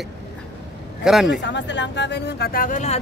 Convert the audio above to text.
කරන්නේ. සමස්ත ලංකාව වෙනුවෙන් කතා කරලා.